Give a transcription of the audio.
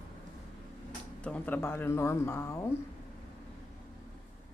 Então, trabalho normal.